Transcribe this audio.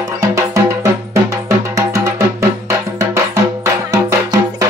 (no speech)